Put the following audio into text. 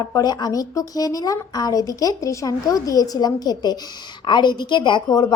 তারপরে আমি একটু খেয়ে নিলাম, আর এদিকে তৃষানকেও দিয়েছিলাম খেতে। আর এদিকে দেখো ওর।